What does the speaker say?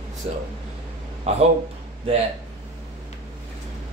So I hope that.